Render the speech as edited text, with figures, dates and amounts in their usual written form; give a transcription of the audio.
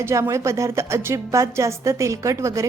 ज्यामुळे पदार्थ अजिबात जास्त तेलकट वगैरे.